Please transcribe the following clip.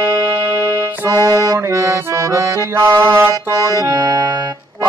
सोहनी सूरतिया तोरी।